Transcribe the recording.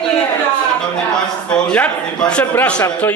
Szanowni Państwo, Ja przepraszam, to